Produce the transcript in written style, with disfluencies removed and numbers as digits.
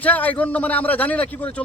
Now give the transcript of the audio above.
I don't know, মানে আমরা জানি না কি করে।